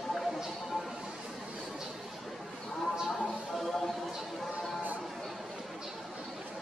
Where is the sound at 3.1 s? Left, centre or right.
Centre.